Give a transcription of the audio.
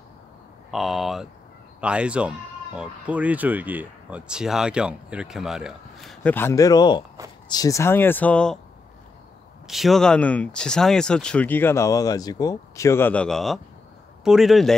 라이좀, 뿌리줄기, 지하경 이렇게 말해요. 근데 반대로 지상에서 기어가는, 지상에서 줄기가 나와가지고 기어가다가 뿌리를